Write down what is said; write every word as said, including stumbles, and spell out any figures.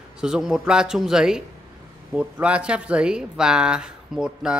Sử dụng một loa trung giấy, một loa chép giấy và một.